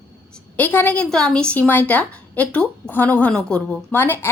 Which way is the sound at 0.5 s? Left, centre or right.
Left.